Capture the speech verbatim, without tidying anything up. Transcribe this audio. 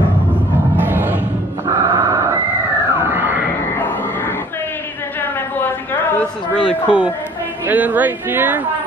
Ladies and gentlemen, boys and girls. This is really cool. And then right here,